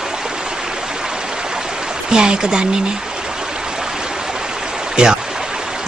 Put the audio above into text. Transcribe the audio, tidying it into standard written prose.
එයා ඒක දන්නේ නෑ. එයා.